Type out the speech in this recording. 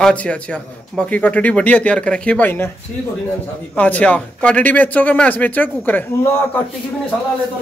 अच्छा, बाकी कटड़ी बढ़िया तैयार कर रखी है भाई ने। ठीक हो रही ना साहब। अच्छा, कटड़ी बेचोगे, भैंस बेचोगे, कुकर? ना, काटी की भी नहीं सलाह ले तो।